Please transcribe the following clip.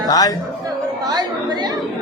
தாய்.